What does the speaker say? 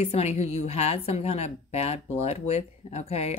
Somebody who you had some kind of bad blood with, okay?